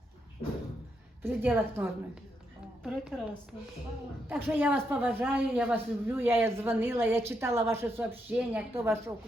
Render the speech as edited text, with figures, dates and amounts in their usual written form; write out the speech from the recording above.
В пределах нормы. Прекрасно. Так що я вас поважаю, я вас люблю, я звонила, я читала ваши сообщения, кто вас що.